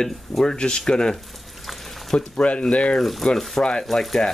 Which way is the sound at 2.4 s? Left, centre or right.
Left.